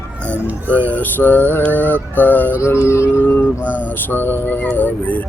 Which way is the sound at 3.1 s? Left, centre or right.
Left.